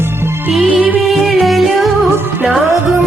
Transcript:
ఈ వేళలో నా.